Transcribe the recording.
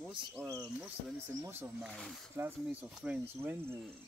Let me say, most of my classmates or friends, when the